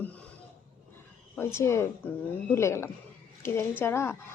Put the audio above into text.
ওই যে ভুলে গেলাম কি জানি চারা।